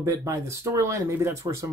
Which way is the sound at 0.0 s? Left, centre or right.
Right.